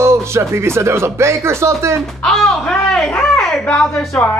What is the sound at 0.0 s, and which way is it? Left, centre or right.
Speech, right.